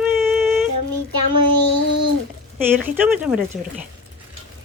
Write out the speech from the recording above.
쪼물쪼물. 네, 이렇게 쪼물쪼물해줘, 이렇게.